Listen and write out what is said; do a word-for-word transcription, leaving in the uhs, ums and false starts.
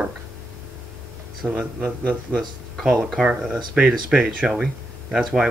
So let, let, let, let's call a, car, a spade a spade, shall we? That's why.